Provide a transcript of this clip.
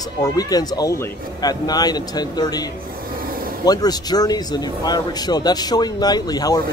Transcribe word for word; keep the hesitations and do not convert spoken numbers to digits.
Or weekends only at nine and ten thirty. Wondrous Journeys, the new fireworks show, that's showing nightly. However,